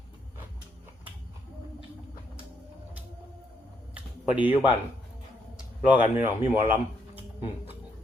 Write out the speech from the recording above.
พอดีอยู่บ้าน รอกันพี่น้องมีหมอลำ